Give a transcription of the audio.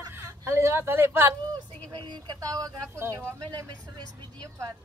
Hali pat, hali pat. Oh, sige ba yung katawag hapon kay wa may lang may serious video pat.